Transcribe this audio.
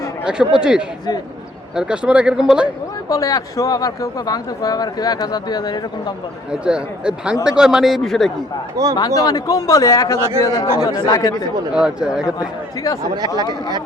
125। জি। আর customer কিরকম বলে? ওই বলে 100, আবার কেউ কেউ ভাঙতে কয়, আবার কেউ 1000 2000 এরকম দাম বলে। আচ্ছা, এই ভাঙতে কয় মানে এই বিষয়টা কি? ভাঙতে মানে কম বলে, 1000 2000 কম বলে লাখের। আচ্ছা, এক্ষেত্রে ঠিক আছে। আবার 1 লাখ।